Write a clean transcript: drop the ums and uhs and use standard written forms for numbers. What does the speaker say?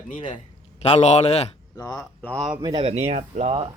นี้เลย แล้วล้อเลย ล้อไม่ได้แบบนี้ครับล้อ